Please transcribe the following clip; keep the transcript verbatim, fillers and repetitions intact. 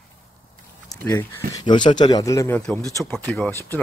예, 열 살짜리 아들내미한테 엄지척 받기가 쉽진